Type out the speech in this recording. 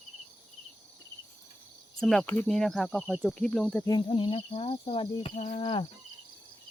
สำหรับคลิปนี้นะคะ ก็ขอจบคลิปลงแต่เพียงเท่านี้นะคะ สวัสดีค่ะ